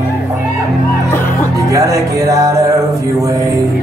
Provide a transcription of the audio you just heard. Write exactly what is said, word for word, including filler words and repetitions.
You gotta get out of your way.